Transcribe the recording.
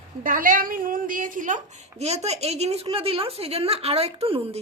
ডালে আমি নুন দিয়েছিলাম, যেহেতু এই জিনিসগুলো দিলাম সেই জন্য আরও একটু নুন দিচ্ছি।